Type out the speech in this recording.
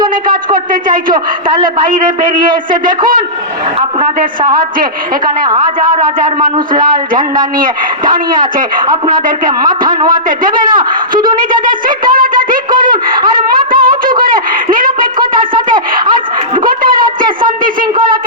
কাজ করতে চাইছো, তাহলে বাইরে বেরিয়ে এসে দেখুন, আপনাদের সাহায্যে এখানে হাজার হাজার মানুষ লাল ঝান্ডা নিয়ে দাঁড়িয়ে আছে। আপনাদেরকে মাথা নোয়াতে দেবে না। শুধু নিজেদের সিদ্ধান্তটা ঠিক করুন আর মাথা উঁচু করে নিরপেক্ষতার সাথে আজ গোটা রাজ্যে শান্তি শৃঙ্খলাকে।